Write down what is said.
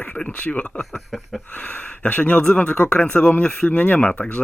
Kręciło. Ja się nie odzywam, tylko kręcę, bo mnie w filmie nie ma, także.